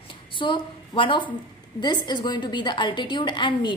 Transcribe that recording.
So one of this is going to be the altitude and